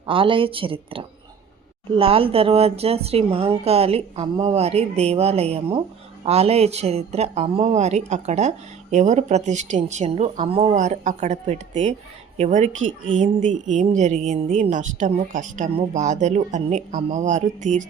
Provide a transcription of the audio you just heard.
ఆలయ చరిత్ర. లాల్ దర్వాజా శ్రీ మహంకాళి అమ్మవారి దేవాలయము ఆలయ చరిత్ర. అమ్మవారి అక్కడ ఎవరు ప్రతిష్ఠించిండ్రు, అమ్మవారు అక్కడ పెడితే ఎవరికి ఏంది, ఏం జరిగింది, నష్టము కష్టము బాధలు అన్నీ అమ్మవారు.